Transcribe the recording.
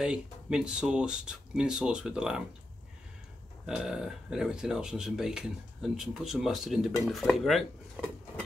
Mint sauce with the lamb, and everything else, and some bacon, and put some mustard in to bring the flavour out.